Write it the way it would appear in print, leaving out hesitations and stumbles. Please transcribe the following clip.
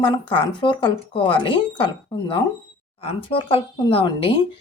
మనం కార్న్ఫ్లోర్ కలుపుకోవాలి. కలుపుకుందాం. కార్న్ఫ్లోర్ కలుపుకుందామండి.